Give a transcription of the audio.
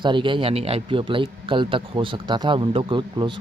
तारीख है, यानी आईपीओ अप्लाई कल तक हो सकता था, विंडो कल क्लोज।